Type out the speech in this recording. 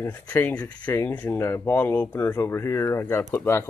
Change exchange and bottle openers over here. I got to put back